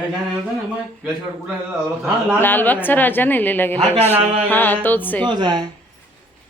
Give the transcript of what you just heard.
होता ना मग. हा, लालबागचा राजा नेलेला गेला. हा का लालबाग? हा, तोच आहे. तोच आहे.